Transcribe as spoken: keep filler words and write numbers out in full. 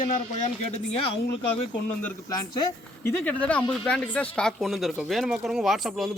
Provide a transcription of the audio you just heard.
கொய்யான்னு கேட்டிருந்தீங்க, அவங்களுக்காகவே கொண்டு வந்திருக்கு பிளான்ட்ஸு. இது கிட்டத்தட்ட ஐம்பது பிளான்ட் கிட்ட ஸ்டாக் கொண்டு வந்திருக்கும். வேணுமாக்கிறவங்க வாட்ஸ்அப்பில் வந்து.